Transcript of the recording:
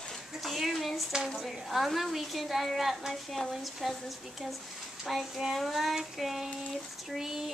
Dear Miss Dunser, on the weekend I wrapped my family's presents because my grandma, grade 3